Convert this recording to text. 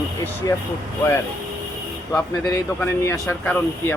Asia ফুটওয়্যারে। তো আপনাদের এই দোকানে নিয়ে আসার কারণ কি?